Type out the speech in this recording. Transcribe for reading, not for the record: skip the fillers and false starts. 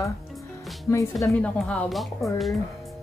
May salamin akong hawak or